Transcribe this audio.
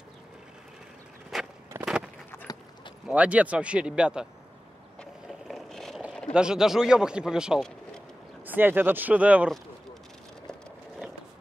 Молодец вообще, ребята. Даже уебок не помешал снять этот шедевр.